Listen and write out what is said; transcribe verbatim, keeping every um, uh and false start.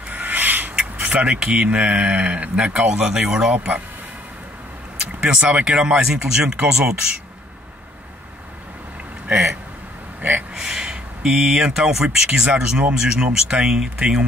Por estar aqui na, na cauda da Europa, pensava que era mais inteligente que os outros. É, é. E então fui pesquisar os nomes e os nomes têm, têm um.